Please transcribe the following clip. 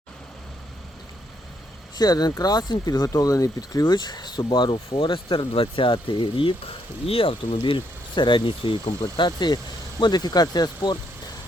Ще один красень, підготовлений під ключ, Subaru Forester, 20 рік, і автомобіль в середній своїй комплектації, модифікація Sport.